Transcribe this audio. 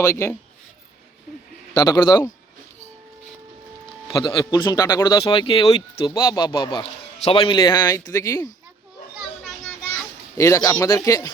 সবাইকে টাটা করে দাও। কুলসুম টাটা করে দাও সবাইকে। ওই তো বাবা বাবা, সবাই মিলে। হ্যাঁ এই তো দেখি, এই দেখ আপনাদেরকে।